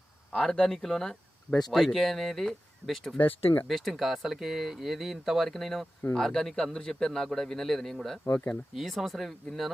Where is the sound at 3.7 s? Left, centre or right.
Centre.